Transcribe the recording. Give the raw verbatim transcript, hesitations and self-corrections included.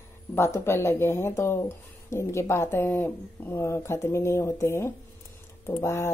बातों पर लगे हैं, तो इनकी बातें ख़त्म ही नहीं होते हैं। तो बाहर।